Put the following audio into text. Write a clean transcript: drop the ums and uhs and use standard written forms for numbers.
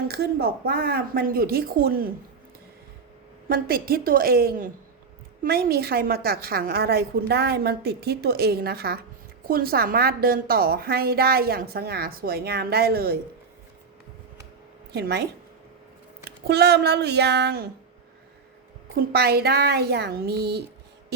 ขึ้นบอกว่ามันอยู่ที่คุณ มันติดที่ตัวเอง ไม่มีใครมากักขังอะไรคุณได้ มันติดที่ตัวเองนะคะ คุณสามารถเดินต่อให้ได้อย่างสง่าสวยงามได้เลย เห็นไหม คุณเริ่มแล้วหรือยัง คุณไปได้อย่างมี